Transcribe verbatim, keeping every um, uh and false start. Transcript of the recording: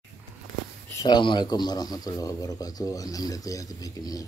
Assalamualaikum warahmatullahi wabarakatuh.